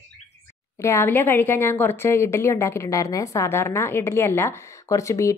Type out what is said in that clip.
രാവിലെ കഴിക്കാൻ ഞാൻ കുറച്ച് ഇഡ്ഡലി ഉണ്ടാക്കിയിട്ടുണ്ടായിരുന്നേ. സാധാരണ ഇഡ്ഡലി അല്ല, കുറച്ച്.